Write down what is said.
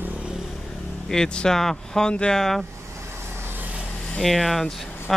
It's a Honda, and